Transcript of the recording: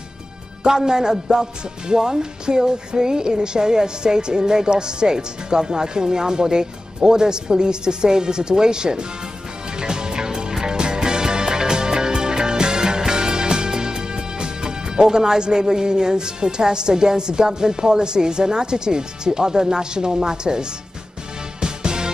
Gunmen abduct one, kill three in Isheri Estate in Lagos State. Governor Akinwunmi Ambode orders police to save the situation. Organized labor unions protest against government policies and attitudes to other national matters.